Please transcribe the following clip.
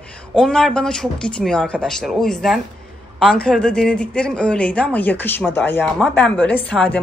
Onlar bana çok gitmiyor arkadaşlar. O yüzden Ankara'da denediklerim öyleydi ama yakışmadı ayağıma. Ben böyle sade.